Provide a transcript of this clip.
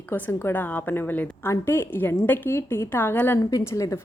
కోసం కూడా ఆపనివ్వలేదు. అంటే ఎండకి టీ తాగాలనిపించలేదు.